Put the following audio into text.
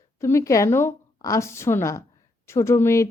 তুমি কেন আসছো না? ছোট মেয়ে।